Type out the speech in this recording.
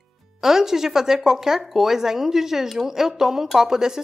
Antes de fazer qualquer coisa, ainda em jejum, eu tomo um copo desse